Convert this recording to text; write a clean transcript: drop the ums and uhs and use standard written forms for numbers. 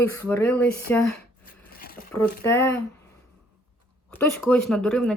Сварилися про те, хтось когось надурив на.